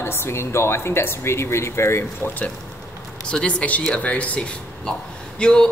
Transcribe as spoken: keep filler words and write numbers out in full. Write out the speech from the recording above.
And a swinging door. I think that's really, really very important. So this is actually a very safe lock. You.